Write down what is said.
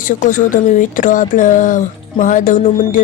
શકો છો તમે મિત્રો, આપણે મહાદેવનું મંદિર.